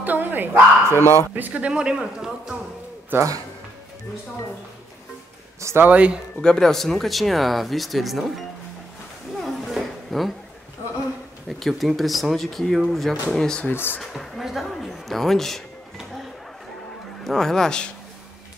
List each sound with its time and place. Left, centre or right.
0.0 s speech: right; by 2.5 s centre
5.6 s speech: right
5.9 s speech: centre
6.4 s speech: centre
9.4 s a sound: centre
11.4 s speech: centre
13.7 s speech: left
14.1 s speech: centre
17.2 s speech: centre